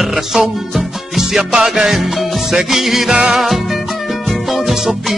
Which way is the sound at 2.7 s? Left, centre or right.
Centre.